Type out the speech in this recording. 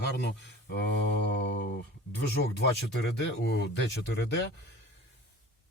Гарно. Движок 2.4D, о, D4D.